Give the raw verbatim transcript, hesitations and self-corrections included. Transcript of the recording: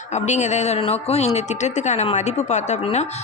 அப்படிங்கிறத இதோட நோக்கம். இந்த திட்டத்துக்கான மதிப்பு பார்த்தோம் அப்படின்னா.